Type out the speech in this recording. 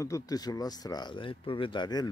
Tutti sulla strada, il proprietario è